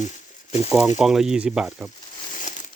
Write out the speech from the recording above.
เป็นกองกองละ20 บาทครับ